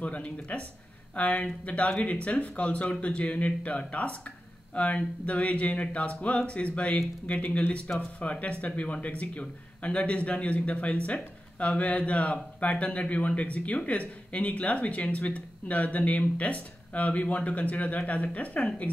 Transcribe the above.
Running the test, and the target itself calls out to JUnit task. And the way JUnit task works is by getting a list of tests that we want to execute, and that is done using the fileset, where the pattern that we want to execute is any class which ends with the name test. We want to consider that as a test and